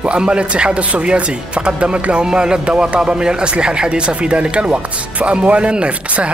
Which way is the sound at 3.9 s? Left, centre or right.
Right.